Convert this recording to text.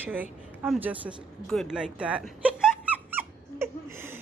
I'm just as good like that.